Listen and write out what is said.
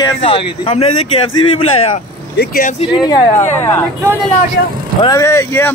हमने इसे KFC भी बुलाया, ये KFC भी नहीं आया। और अब ये।